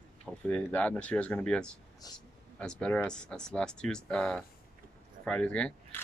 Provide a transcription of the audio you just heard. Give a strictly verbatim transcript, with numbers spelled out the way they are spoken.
Hopefully the atmosphere is going to be as, as, as better as, as last Tuesday, uh, Friday's game.